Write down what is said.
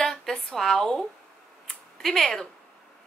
Pessoal, primeiro,